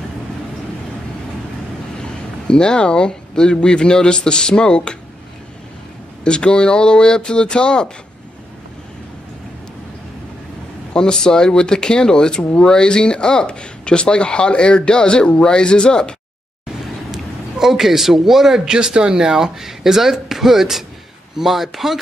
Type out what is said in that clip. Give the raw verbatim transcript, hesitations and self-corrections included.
Now we've noticed the smoke is going all the way up to the top on the side with the candle. It's rising up, just like hot air does, it rises up. Okay, so what I've just done now is I've put my punk